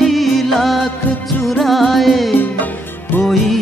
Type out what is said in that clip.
लाख चुराए, कोई।